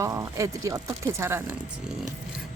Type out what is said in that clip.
애들이 어떻게 자라는지.